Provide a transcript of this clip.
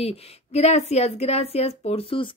Gracias, gracias por sus.